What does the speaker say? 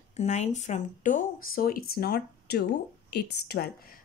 9 from 2, so it's not 2, it's 12.